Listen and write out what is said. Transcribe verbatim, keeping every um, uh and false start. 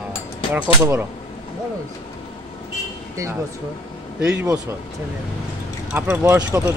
ওরা কত বড়? বড় হয়েছে, তেইশ বছর। তেইশ বছর। ছেলে। আপনার বয়স কত?